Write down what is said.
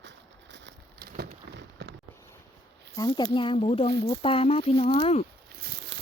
หลังจากย่างบูดงบูป่ามาพี่น้อง